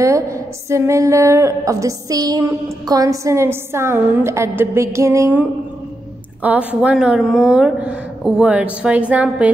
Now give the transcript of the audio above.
Similar of the same consonant sound at the beginning of one or more words. For example,